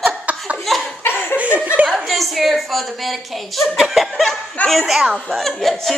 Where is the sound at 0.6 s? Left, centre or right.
Centre.